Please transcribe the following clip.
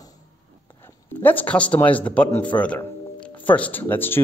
Let's customize the button further. First, let's choose